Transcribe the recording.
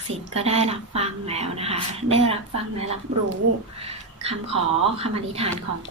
สิทธิ์ก็ได้รับฟังแล้วนะคะ ได้รับฟังและรับรู้ คำขอคำอธิษฐานของ